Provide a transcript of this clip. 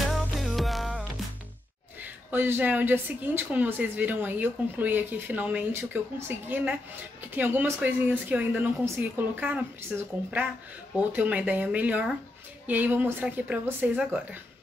Hoje já é o dia seguinte, como vocês viram aí, eu concluí aqui finalmente o que eu consegui, né? Porque tem algumas coisinhas que eu ainda não consegui colocar, não preciso comprar ou ter uma ideia melhor. E aí vou mostrar aqui pra vocês agora.